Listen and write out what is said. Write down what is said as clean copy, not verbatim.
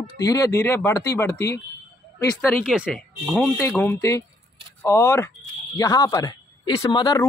धीरे धीरे बढ़ती बढ़ती इस तरीके से घूमते घूमते और यहाँ पर इस मदर।